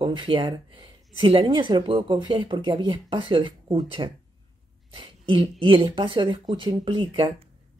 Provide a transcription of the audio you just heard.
Confiar. Si la niña se lo pudo confiar es porque había espacio de escucha. Y el espacio de escucha implica